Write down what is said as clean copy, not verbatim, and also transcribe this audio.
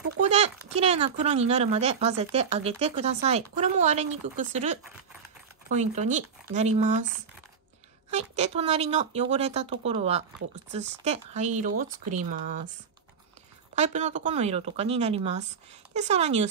ここで綺麗な黒になるまで混ぜてあげてください。これも割れにくくするポイントになります。はい。で、隣の汚れたところはこう移して灰色を作ります。パイプのところの色とかになります。で、さらに